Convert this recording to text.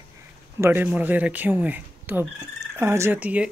बड़े मुर्गे रखे हुए हैं। तो अब आ जाती है।